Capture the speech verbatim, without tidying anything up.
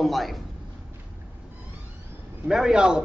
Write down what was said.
Life. Mary Oliver.